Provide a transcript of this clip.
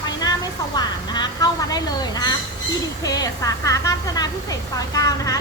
ไฟหน้าไม่สว่างนะคะ เข้ามาได้เลยนะคะที่ดีเคสาขากาญจนาภิเษกซอย 9 นะคะ